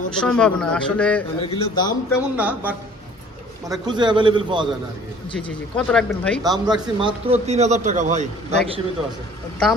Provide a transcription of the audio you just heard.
সম্ভব না আসলে। কারণ এগুলোর দাম তেমন না, বাট মানে খুঁজে অ্যাভেলেবেল পাওয়া যায় না আর কি। জি জি জি কত রাখবেন ভাই? দাম রাখছি মাত্র 3000 টাকা ভাই, দাম সীমিত আছে। দাম।